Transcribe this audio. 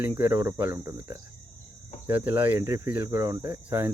ఇంకో 20 రూపాయలు ఉంటుందట. చేత ఇలా ఎంట్రీ ఫీజులు కూడా ఉంటాయి. సాయంత్రం.